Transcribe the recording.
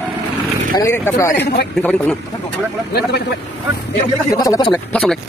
Finally, दोनखाबाय।